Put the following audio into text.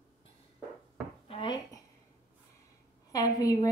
All right. Heavy.